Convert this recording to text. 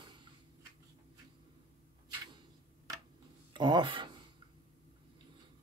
Off.